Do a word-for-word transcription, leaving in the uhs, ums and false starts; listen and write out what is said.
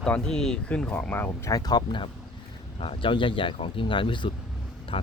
ตอนที่ขึ้นของมาผมใช้ท็อปนะครับ อ่าเจ้าใหญ่ๆของทีมงานวิสุทธ์